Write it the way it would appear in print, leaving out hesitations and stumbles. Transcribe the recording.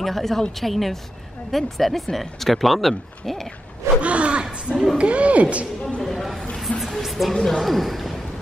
It's a whole chain of events then, isn't it? Let's go plant them. Yeah. Ah, it's so good. It's so simple.